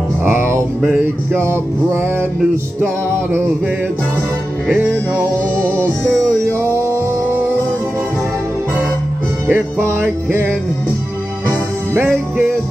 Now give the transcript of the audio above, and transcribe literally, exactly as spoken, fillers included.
I'll make a brand new start of it in old New York. If I can make it.